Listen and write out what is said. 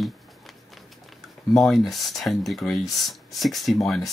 Minus 10 degrees, 60 minus